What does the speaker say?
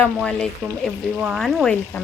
আসসালামু আলাইকুম everyone, welcome.